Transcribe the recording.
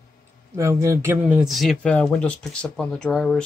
Well, I'm going to give a minute to see if Windows picks up on the drivers.